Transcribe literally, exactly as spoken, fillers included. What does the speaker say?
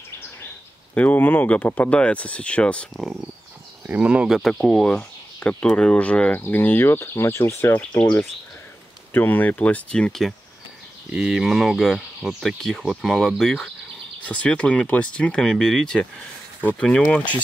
Его много попадается сейчас. И много такого, который уже гниет, начался автолиз, темные пластинки. И много вот таких вот молодых. Со светлыми пластинками берите. Вот у него